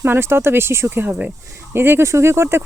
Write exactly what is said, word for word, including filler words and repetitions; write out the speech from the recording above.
মানুষ তত বেশি সুখী হবে। নিজেকে সুখী করতে।